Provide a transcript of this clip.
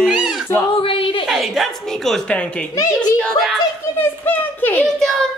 So ready to eat. Hey, that's Niko's pancake. Did you steal that? Maybe quit taking his pancake. You stealing